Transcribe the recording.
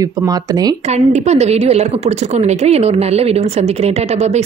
இப்போ மாற்றினேன். கண்டிப்பாக இந்த வீடியோ எல்லாருக்கும் பிடிச்சிருக்கும்னு நினைக்கிறேன். என்ன ஒரு நல்ல வீடியோன்னு சந்திக்கிறேன். டாடா, பை.